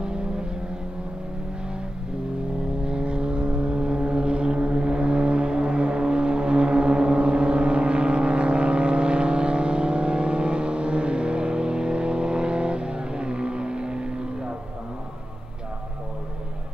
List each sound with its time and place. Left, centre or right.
0.0 s vehicle: right
2.8 s vehicle: right